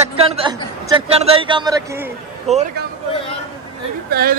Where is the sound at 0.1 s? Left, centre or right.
Centre.